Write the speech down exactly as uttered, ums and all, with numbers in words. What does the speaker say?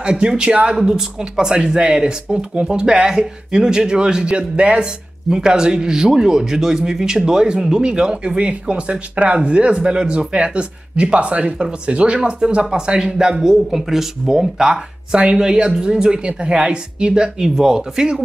Aqui é o Thiago do Desconto Passagens Aéreas ponto com ponto b r e no dia de hoje, dia dez, no caso aí de julho de dois mil e vinte e dois, um domingão, eu venho aqui como sempre te trazer as melhores ofertas de passagens para vocês. Hoje nós temos a passagem da Gol com preço bom, tá? Saindo aí a duzentos e oitenta reais ida e volta. Fica